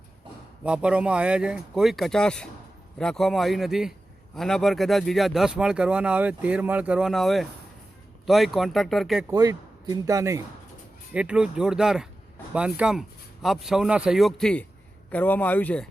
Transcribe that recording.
વાપરવામાં આવ્યા છે. કોઈ કચાશ રાખવામાં આવી નથી. આના પર કદાચ બીજા 10 માળ કરવાના આવે, 13 માળ કરવાના આવે, તોય કોન્ટ્રાક્ટર કે કોઈ ચિંતા નહીં. એટલું જોરદાર બાંધકામ આપ સૌના સહયોગથી કરવામાં આવ્યું છે.